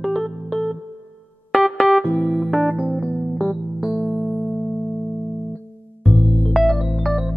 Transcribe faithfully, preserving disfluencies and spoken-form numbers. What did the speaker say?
(no speech)